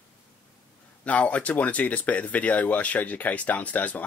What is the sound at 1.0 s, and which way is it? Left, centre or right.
Speech, left.